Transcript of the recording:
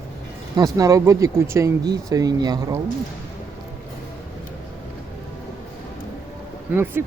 У нас на роботі куча індійців і негров. Ну, всі.